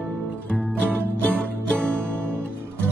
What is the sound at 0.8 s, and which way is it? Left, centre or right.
Music, left.